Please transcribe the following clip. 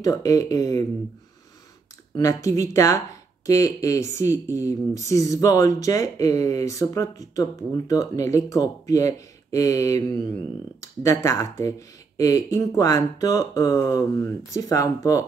È un'attività che si svolge soprattutto appunto nelle coppie datate, in quanto si fa un po'